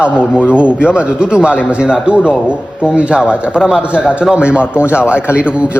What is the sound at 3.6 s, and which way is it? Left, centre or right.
Speech, centre.